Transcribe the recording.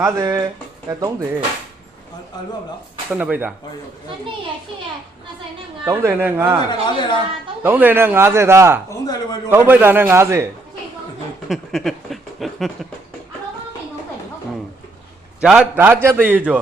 50အဲ30 အာလူကဘလား 12ပိတ်တာ ဟုတ်ဟုတ် စနေရ8ရ25 35 50လား 30နဲ့50သား 30လို့ပဲပြော 3ပိတ်တာနဲ့50 အချိန်30အလုံးပေါင်းအချိန်30ဟုတ် อืมဂျာဒါကြက်သေးကြော်။